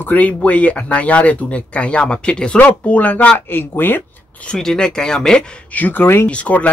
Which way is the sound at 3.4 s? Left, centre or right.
Left.